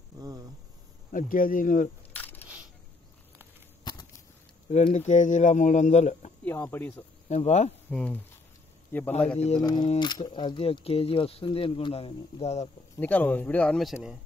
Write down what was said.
KG 100, 2 కేజీల 300. यहाँ पड़ी सो। ఏం బా? ये बल्ला। అది 8, అది ఒక కేజీ వస్తుంది అనుకున్నా నేను దాదాపు. निकालो वीडियो ऑन में से नहीं।